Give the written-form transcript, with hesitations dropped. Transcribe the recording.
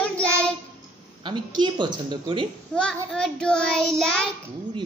Like. আমি কি পছন্দ করি? What do I like? ওরে।